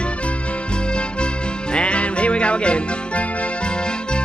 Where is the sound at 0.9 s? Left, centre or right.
Left.